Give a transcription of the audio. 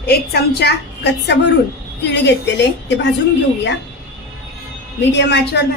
एक चमचा कच्चा भरून तीळ घेतलेले, ते भाजून घेऊया. मीडियम आचेवर.